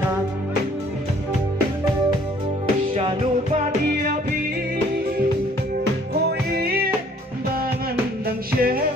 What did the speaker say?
Shano pa dia pi koi bangan dang.